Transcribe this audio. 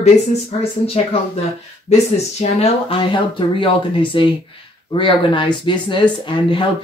Business person, check out the business channel. I help to reorganize business and help.